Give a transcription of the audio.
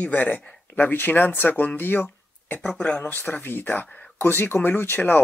Vivere la vicinanza con Dio è proprio la nostra vita, così come Lui ce la